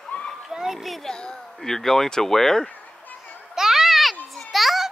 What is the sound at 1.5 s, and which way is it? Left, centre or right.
Speech, centre.